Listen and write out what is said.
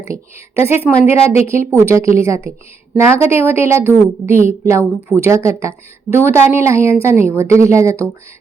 तसेच मंदिरात देखील पूजा केली जाते. नागदेवतेला धूप दीप लावून पूजा करतात. दूध आणि लाह्यांचा नैवेद्य दिला जातो.